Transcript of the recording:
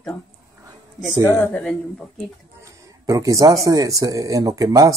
De todo se vende un poquito. Pero quizás en lo que más